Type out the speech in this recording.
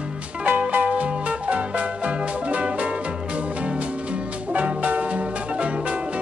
(no speech)